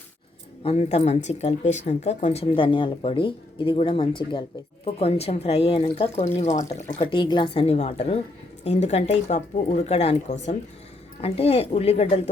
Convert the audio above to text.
అంత మంచిగా కలిపేసినాక కొంచెం ధనియాల పొడి, ఇది కూడా మంచిగా కలిపేసి పప్పు కొంచెం ఫ్రై అయినాక కొన్ని వాటర్, ఒక టీ గ్లాస్ అన్ని వాటరు, ఎందుకంటే ఈ పప్పు ఉడకడానికి కోసం, అంటే ఉల్లిగడ్డలతో.